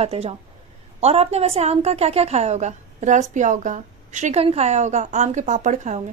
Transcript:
खाते जाओ। और आपने वैसे आम का क्या क्या खाया होगा? रस पिया होगा, श्रीखंड खाया होगा, आम के पापड़ खाए होंगे।